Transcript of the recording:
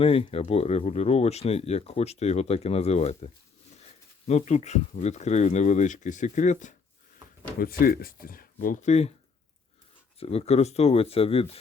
Або регулювачний, як хочете його, так і називайте. Ну, тут відкрию невеличкий секрет. Оці болти використовуються від